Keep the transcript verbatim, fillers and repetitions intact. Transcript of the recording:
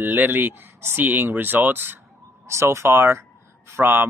Literally seeing results so far from.